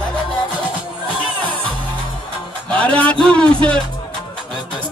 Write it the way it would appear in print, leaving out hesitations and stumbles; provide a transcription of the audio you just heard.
Àrà àtúnṣe.